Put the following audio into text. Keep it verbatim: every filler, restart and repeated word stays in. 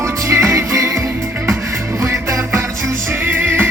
Її, ви тепер чужі.